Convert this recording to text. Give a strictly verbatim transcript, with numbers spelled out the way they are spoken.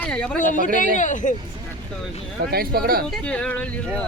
ಕೈಸ್ ಪಕಡು.